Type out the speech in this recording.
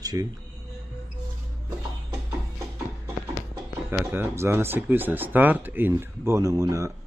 چی؟ کاکە بزانە sequence start end، بۆ نمونە.